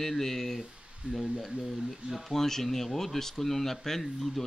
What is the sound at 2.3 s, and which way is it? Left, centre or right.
Speech, centre.